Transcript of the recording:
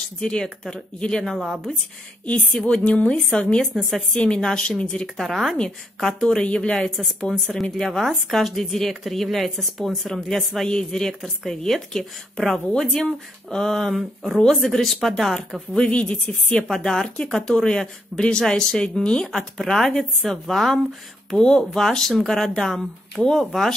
Директор Елена Лабуть. И сегодня мы совместно со всеми нашими директорами, которые являются спонсорами для вас, каждый директор является спонсором для своей директорской ветки, проводим розыгрыш подарков. Вы видите все подарки, которые в ближайшие дни отправятся вам по вашим городам, по вашим.